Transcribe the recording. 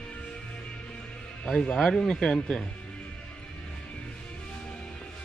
Hay varios, mi gente.